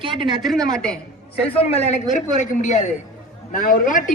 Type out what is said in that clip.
கேட்டு நான் திருந்த மாட்டேன். செல்போன் மேல எனக்கு வெறுப்பு வரைக்க முடியாது. நான் ஒரு வாட்டி.